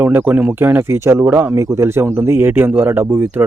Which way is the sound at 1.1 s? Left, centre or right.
Right.